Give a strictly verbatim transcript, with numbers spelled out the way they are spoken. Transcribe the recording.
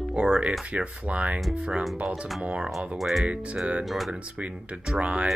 Or if you're flying from Baltimore all the way to northern Sweden to drive.